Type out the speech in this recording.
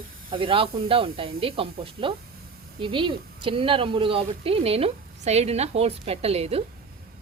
అవి రాకుండా ఉంటాయండి కంపోస్ట్లో. ఇవి చిన్న రమ్ములు కాబట్టి నేను సైడున హోల్స్ పెట్టలేదు.